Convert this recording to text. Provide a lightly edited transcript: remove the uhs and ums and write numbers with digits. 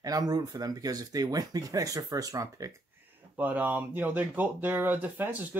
And I'm rooting for them because if they win, we get an extra first-round pick. But, you know, their defense is good.